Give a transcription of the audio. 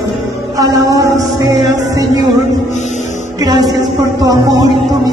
Alabado sea, Señor. Gracias por tu amor y tu